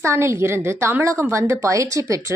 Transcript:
பாகிஸ்தானில் இருந்து தமிழகம் வந்து பயிற்சி பெற்று.